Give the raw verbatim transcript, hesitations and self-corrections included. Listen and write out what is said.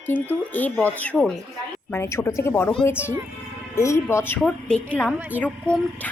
কিন্তু এ বছর, মানে ছোট থেকে বড় হয়েছি, এই বছর দেখলাম এরকম।